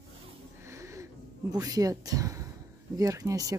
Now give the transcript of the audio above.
Буфет. Верхняя секция.